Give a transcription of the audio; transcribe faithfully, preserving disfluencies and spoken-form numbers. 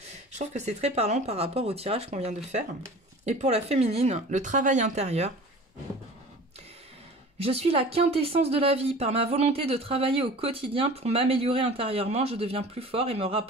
Je trouve que c'est très parlant par rapport au tirage qu'on vient de faire. Et pour la féminine, le travail intérieur. Je suis la quintessence de la vie. Par ma volonté de travailler au quotidien pour m'améliorer intérieurement, je deviens plus fort et me rapproche.